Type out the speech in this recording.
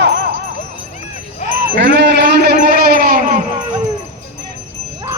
ఎనిమిది రౌండ్, మూడవ రౌండ్.